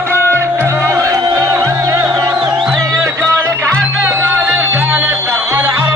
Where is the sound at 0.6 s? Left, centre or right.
Right.